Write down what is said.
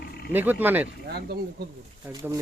নিখুঁত মানের। একদম নিখুঁত গরু। একদম।